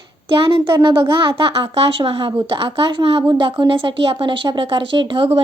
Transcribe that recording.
त्यानंतर न बघा आता आकाश महाभूत. आकाश महाभूत दाखवण्यासाठी आपण अशा प्रकारचे ढग.